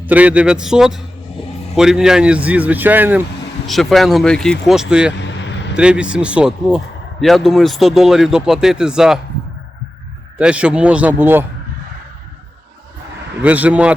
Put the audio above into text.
3900 в порівнянні зі звичайним шифенгом, який коштує 3800. Ну, я думаю, 100 доларів доплатити за те, щоб можна було вижимати.